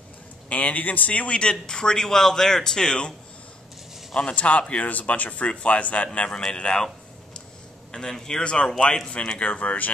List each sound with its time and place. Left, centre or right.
0.5 s speech: left
6.1 s speech: centre
7.9 s speech: centre; by 9.9 s left